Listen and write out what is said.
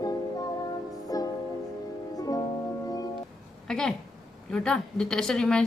Okay, you're done. The texture reminds